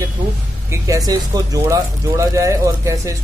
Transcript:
के थ्रू कि कैसे इसको जोड़ा जाए और कैसे।